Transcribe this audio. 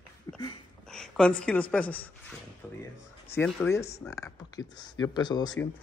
¿Cuántos kilos pesas? 110. ¿110? Nah, poquitos. Yo peso 200.